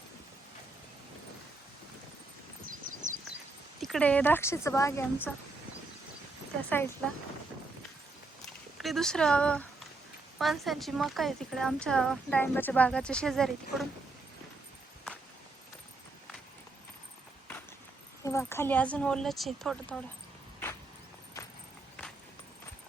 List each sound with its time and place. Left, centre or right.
2.6 s a sound: right
3.8 s speech: centre
8.8 s a woman's voice: centre
18.2 s a woman's voice: centre